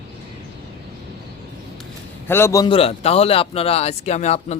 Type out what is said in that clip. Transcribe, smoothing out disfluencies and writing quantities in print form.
hello বন্ধুরা, তাহলে আপনারা আজকে আমি আপনাদের